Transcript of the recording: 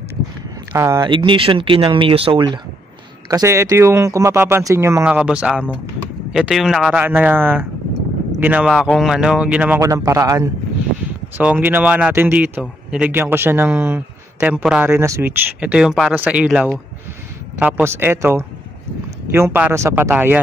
Ignition key ng Mio Soul. Kasi ito yung, kung mapapansin nyo mga kabos amo, ito yung nakaraan na ginawa ko ng paraan. So ang ginawa natin dito, nilagyan ko siya ng temporary na switch. Ito yung para sa ilaw. Tapos ito yung para sa patayan.